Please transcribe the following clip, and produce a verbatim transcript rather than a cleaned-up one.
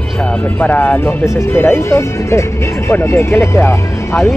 Pues para los desesperaditos, bueno, ¿qué, qué les quedaba? Había